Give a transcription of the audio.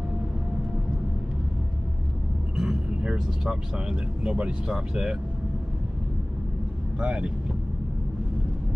And here's the stop sign that nobody stops at. Potty.